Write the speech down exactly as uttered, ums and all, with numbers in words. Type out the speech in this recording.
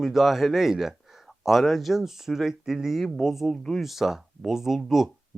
Müdahale ile aracın sürekliliği bozulduysa, bozuldu.